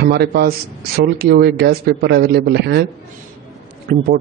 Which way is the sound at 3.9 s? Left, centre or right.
Right.